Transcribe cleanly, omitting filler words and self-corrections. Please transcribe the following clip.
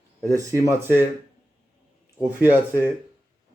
এই যে সিম আছে, কফি আছে।